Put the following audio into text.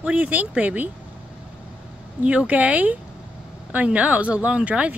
What do you think, baby? You okay? I know, it was a long drive.